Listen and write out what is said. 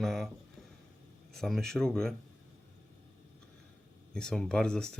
Na same śruby i są bardzo.